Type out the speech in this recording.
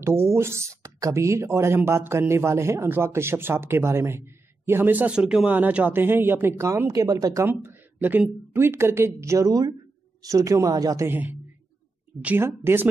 दोस्त कबीर, और आज हम बात करने वाले हैं अनुराग कश्यप साहब के बारे में। ये हमेशा सुर्खियों में आना चाहते हैं, ये अपने काम के बल पर कम, लेकिन ट्वीट करके ज़रूर सुर्खियों में आ जाते हैं। जी हाँ, देश में।